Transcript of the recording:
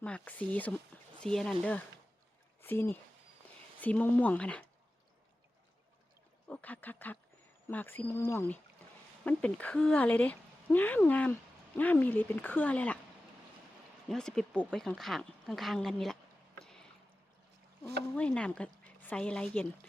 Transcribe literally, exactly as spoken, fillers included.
หมากสีสมสีอันนั้นเด้อ สีนี่ สีม่วงม่วงๆค่ะนะ โอ้คักคักคักหมากสีม่วงม่วงๆนี่ มันเป็นเครือเลยเด้ งามงามงามมีเลยเป็นเครือเลยล่ะ เดี๋ยวจะไปปลูกไว้ข้างๆข้างๆกันนี่แหละ โอ้ยน้ำก็ใสไหลเย็น